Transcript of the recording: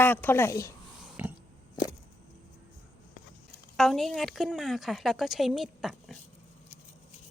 ากเท่าไหร่ เอานี้งัดขึ้นมาค่ะ แล้วก็ใช้มีดตัด